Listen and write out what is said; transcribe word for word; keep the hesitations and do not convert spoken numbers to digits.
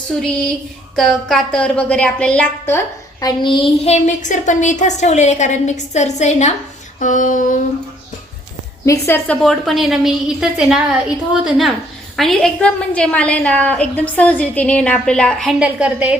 सुरी, क कातर वगैरे आपल्याला लागतं. आणि हे मिक्सर पण मी इथंच ठेवलेलं आहे, कारण मिक्सरचं आहे ना, मिक्सरचं बोर्ड पण आहे ना, मी इथंच आहे ना, इथं होतं ना. आणि एकदम म्हणजे मला आहे ना एकदम सहजरीतीने ना आपल्याला हँडल करता येत.